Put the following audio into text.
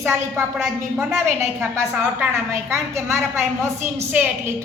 સાલી પાપડા જ મેં બનાવી નાખ્યા પાછા અટાણામાં, કારણ કે મારા પાસે મશીન છે એટલે.